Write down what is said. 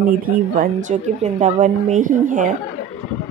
निधि one, जो कि वृंदावन में ही है।